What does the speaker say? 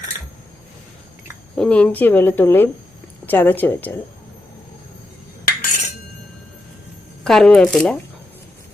ഇനി ഇഞ്ചി വെളുത്തുള്ളി ചതച്ച് വെച്ചത്, കറിവേപ്പില.